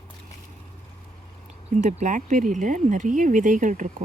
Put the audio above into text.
இந்த பிளாக்பெர்ரியில் நிறைய விதைகள் இருக்கும்.